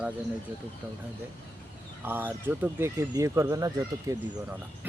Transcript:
যেন এই যৌতুকটা উঠাই দেয়। আর যৌতুক দিয়ে কেউ বিয়ে করবে না, যৌতুক কেউ দিবে না।